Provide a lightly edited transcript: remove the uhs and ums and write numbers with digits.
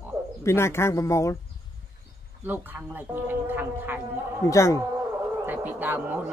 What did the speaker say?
ពីណាខាងប្រមូល? លោកខាងលិចនេះឯង ខាងថៃនេះ។ អញ្ចឹង តែពីដើមមក។